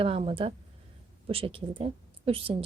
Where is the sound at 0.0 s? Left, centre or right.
Right.